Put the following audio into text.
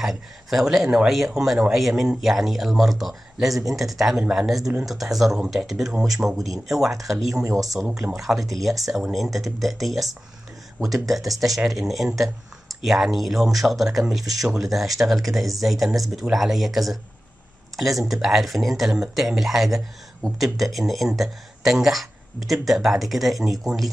حاجة. فهؤلاء النوعية هم نوعية من يعني المرضى، لازم انت تتعامل مع الناس دول، انت تحذرهم، تعتبرهم مش موجودين، اوعى تخليهم يوصلوك لمرحلة اليأس أو ان انت تبدأ تيأس وتبدأ تستشعر ان انت يعني اللي هو مش هقدر أكمل في الشغل ده، هشتغل كده إزاي، ده الناس بتقول عليا كذا. لازم تبقى عارف ان انت لما بتعمل حاجة وبتبدأ ان انت تنجح، بتبدأ بعد كده ان يكون ليك.